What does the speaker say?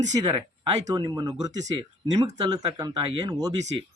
ಆಯಿತು, ನಿಮ್ಮನ್ನು ಗುರುತಿಸಿ ನಿಮಗೆ ತಲ್ಲತಕ್ಕಂತಹ ಏನು OBC.